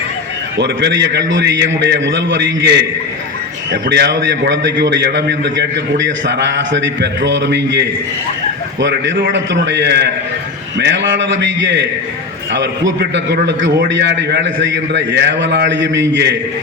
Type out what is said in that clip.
ஒரு பெரிய கல்லூரி என்னுடைய முதல்வர் இங்கே. எப்படியாவது என் குழந்தைக்கு ஒரு இடம் என்று கேட்கக்கூடிய சராசரி பெற்றோரும் இங்கே. ஒரு நிறுவனத்தினுடைய மேலாளரும் இங்கே. அவர் கூப்பிட்ட குரலுக்கு ஓடியாடி வேலை செய்கின்ற ஏவலாளியும் இங்கே.